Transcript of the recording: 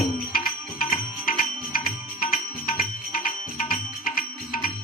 (no speech)